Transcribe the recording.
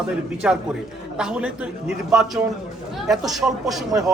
বিচার করে, তাহলে তো নির্বাচন এত স্বল্প সময়।